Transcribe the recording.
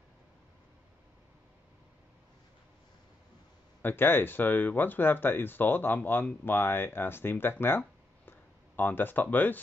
Okay, so once we have that installed, I'm on my Steam Deck now on desktop mode.